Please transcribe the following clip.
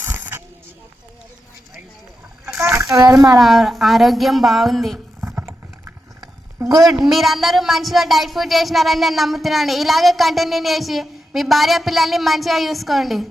Doctor గారు, మా ఆరోగ్యం బాగుంది. గుడ్. మీరందరూ మంచిగా డైట్ ఫుడ్ చేసినారని నేను నమ్ముతున్నాను. ఇలాగే కంటిన్యూ చేసి మీ భార్య పిల్లల్ని మంచిగా చూసుకోండి.